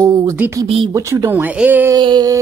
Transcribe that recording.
DTB, what you doing? Hey.